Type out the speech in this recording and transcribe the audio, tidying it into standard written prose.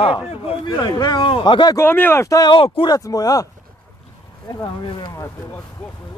A gle gomila, šta je ovo, kurac moj, a?